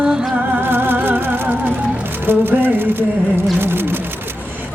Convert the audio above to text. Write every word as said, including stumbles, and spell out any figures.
Oh baby.